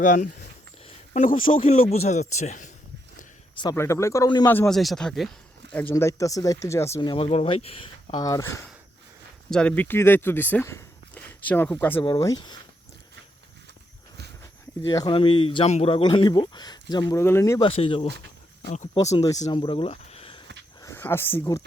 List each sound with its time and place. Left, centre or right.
0.0 s speech: left
3.6 s speech: centre
14.8 s speech: centre
17.7 s speech: left
19.4 s speech: left
20.8 s speech: centre